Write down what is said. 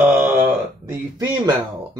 The female.